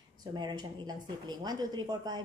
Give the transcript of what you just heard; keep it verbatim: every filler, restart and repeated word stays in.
So, meron siyang ilang seedling. one, two, three, four, five.